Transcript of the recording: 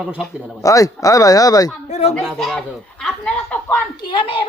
সব কিনে। আয় আয় ভাই, হ্যাঁ ভাই। আপনারা তো কোন কি আমি।